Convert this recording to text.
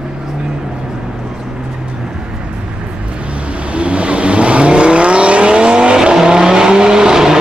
(no speech)